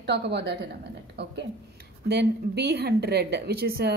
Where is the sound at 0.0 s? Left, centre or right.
Right.